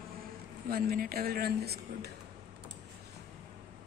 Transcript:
1 minute, I will run this code.